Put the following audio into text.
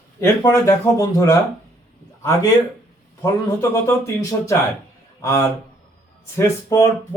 এরপরে দেখো বন্ধুরা, আগে ফলন হতো কত? 304, আর সেচ পর।